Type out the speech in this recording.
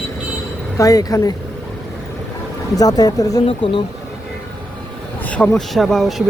তাই এখানে যাতায়াতের জন্য কোনো সমস্যা বা অসুবিধা।